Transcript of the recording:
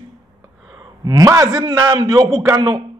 Maazị Nnamdi Okwu Kanu.